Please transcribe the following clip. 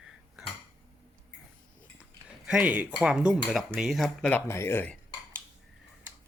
ครับ ให้ความนุ่มระดับนี้ครับ ระดับไหนเอ่ย